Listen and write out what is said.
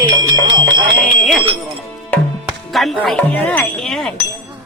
கண் ஐயா, ஐயா.